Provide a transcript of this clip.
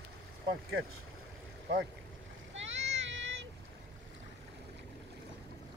Punk, catch. Punk.